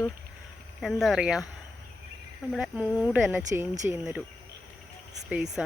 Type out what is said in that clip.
എന്താ പറയുക, നമ്മുടെ മൂഡ് തന്നെ ചേഞ്ച് ചെയ്യുന്നൊരു സ്പേസാണ്.